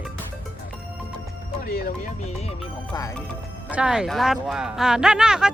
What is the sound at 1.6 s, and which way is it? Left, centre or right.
Speech, left.